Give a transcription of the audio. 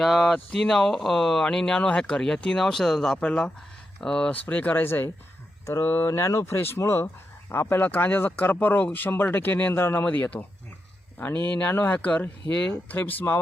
या तीन आणि नॅनो हॅकर या तीन औषधांचा आपल्याला स्प्रे करायचा आहे. तर नॅनो फ्रेशमुळं आपल्याला कांद्याचा करपा रोग 100% नियंत्रणामध्ये येतो आणि नॅनो हॅकर हे थ्रिप्स मावा.